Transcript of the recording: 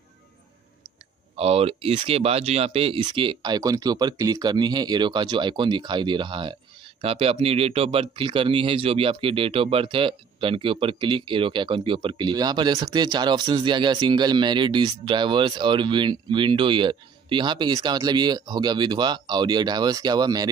और इसके बाद जो यहाँ पे इसके आइकॉन के ऊपर क्लिक करनी है, एरो का जो आइकॉन दिखाई दे रहा है। यहाँ पे अपनी date of birth fill करनी है, जो भी आपकी date of birth है, डन के ऊपर क्लिक, एरो के आइकॉन के ऊपर क्लिक। यहाँ पर देख सकते हैं चार ऑप्शंस दिया गया, single, married, divorce और विंडो ईयर। तो यहाँ पे इसका मतलब ये हो गया विधवा, और ये डाइवर्स क्या हुआ, मैरिड।